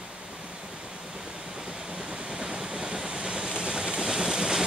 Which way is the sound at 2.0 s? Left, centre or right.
Right.